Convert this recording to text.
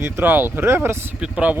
Нейтрал, реверс під праву.